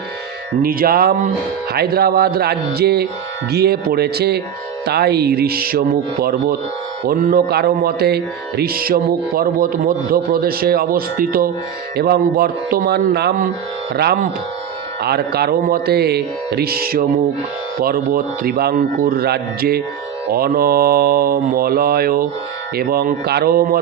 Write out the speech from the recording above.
নিজাম হায়দ্রাবাদ রাজ্যে গিয়ে পড়েছে, তাই ঋষ্যমুখ পর্বত। অন্য কারো মতে ঋষ্যমুখ পর্বত মধ্যপ্রদেশে অবস্থিত এবং বর্তমান নাম রাম্প। আর কারো মতে ঋষ্যমুখ পর্বত ত্রিবাঙ্কুর রাজ্যে অনমলয় এবং কারো।